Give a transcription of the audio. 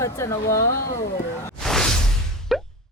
같잖아. 와우.